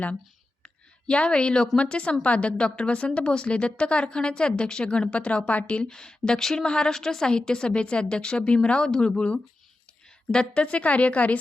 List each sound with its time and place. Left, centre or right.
0.6 s a woman's voice: left